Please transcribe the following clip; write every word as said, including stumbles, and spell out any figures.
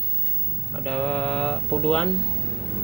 Ada puluhan.